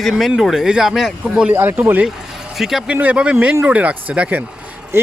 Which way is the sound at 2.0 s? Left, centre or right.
Centre.